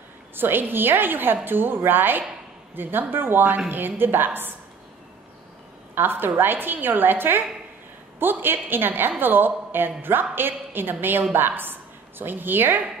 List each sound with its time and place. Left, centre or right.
0.4 s a woman's voice: right
5.9 s a woman's voice: right